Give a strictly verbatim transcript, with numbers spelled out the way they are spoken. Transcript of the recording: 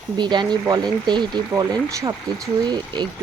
বিরিয়ানি বলেন, তেহরি বলেন, সব কিছুই একটু।